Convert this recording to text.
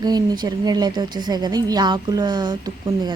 ఇన్ని చెరుకు గడలు అయితే వచ్చేసాయి కదా. ఈ ఆకులు తుక్కుంది కదా.